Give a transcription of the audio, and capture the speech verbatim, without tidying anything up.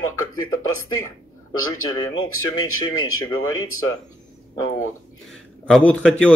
Каких-то простых жителей, ну, все меньше и меньше говорится. Вот. А вот хотел.